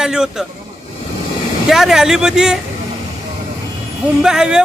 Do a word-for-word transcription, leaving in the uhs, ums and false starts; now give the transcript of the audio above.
Rally होतं. त्या रॅलीमध्ये Mumbai highway.